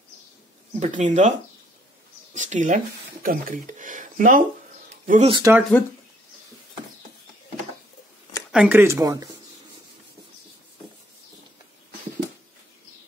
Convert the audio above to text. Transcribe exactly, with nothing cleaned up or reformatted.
between the steel and concrete. Now we will start with anchorage bond.